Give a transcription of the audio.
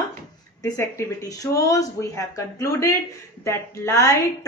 This activity shows we have concluded that light